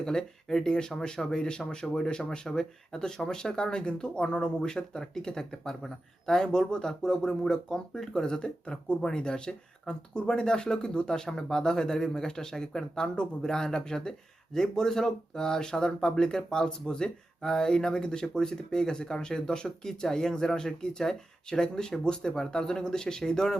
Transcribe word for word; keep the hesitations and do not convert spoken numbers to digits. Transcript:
গেলে এডিটিংয়ের সমস্যা হবে, এইটার সমস্যা হবে, ওইটার সমস্যা হবে। এত সমস্যার কারণে কিন্তু অন্যান্য মুভির সাথে তারা টিকে থাকতে পারবে না। তাই আমি বলবো তার পুরোপুরি মুভিটা কমপ্লিট করে যাতে তারা কুরবানি দিয়ে আসে, কারণ কুরবানি দিয়ে আসলেও কিন্তু তার সামনে বাধা হয়ে দাঁড়াবে মেগাস্টার শাকিব খান তাণ্ডব মুভি রায়হান রাফির সাথে, যেই পরিচালক সাধারণ পাবলিকের পালস বোঝে, এই নামে কিন্তু সে পরিচিতি পেয়ে গেছে। কারণ সে দর্শক কী চায়, ইয়াং জেনারেশন কী চায় সেটা কিন্তু সে বুঝতে পারে, তার জন্য কিন্তু সে সেই ধরনের।